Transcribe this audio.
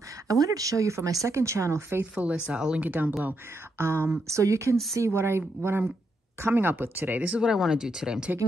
I wanted to show you from my second channel, Faithfullissa. I'll link it down below. So you can see what I'm coming up with today. This is what I want to do today. I'm taking